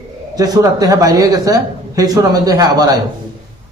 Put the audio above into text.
যে সুরাতে হ্যাঁ বাইরে গেছে, সেই সুরের মধ্যে হ্যাঁ আবার আয়ো।